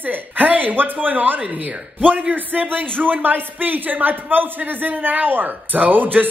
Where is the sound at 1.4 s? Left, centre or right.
Right.